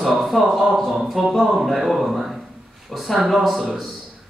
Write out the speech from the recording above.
Sa: Far Abraham, forbarm deg over meg, og send Lasarus.